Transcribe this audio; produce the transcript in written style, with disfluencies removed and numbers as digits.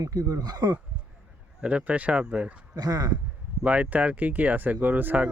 কি করবো? এটা পেশা আপনার? হ্যাঁ। বাড়িতে আর কি কি আছে? গরু, ছাগল?